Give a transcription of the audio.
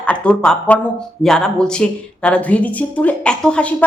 আর তোর পাপকর্ম যারা বলছে তারা ধুয়ে দিচ্ছে, তোর এত হাসি।